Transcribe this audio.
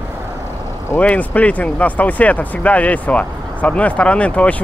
Lane splitting на столсе — это всегда весело. С одной стороны, ты очень